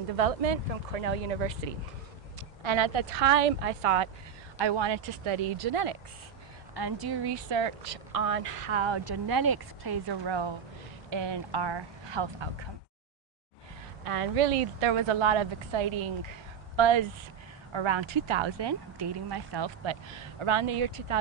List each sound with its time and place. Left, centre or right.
0.1 s speech: right
2.6 s a woman's voice: right
4.6 s a woman's voice: right
6.7 s speech: right
14.0 s speech: right